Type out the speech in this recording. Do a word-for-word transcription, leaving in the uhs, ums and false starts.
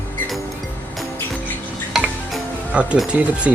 เอาจุดที่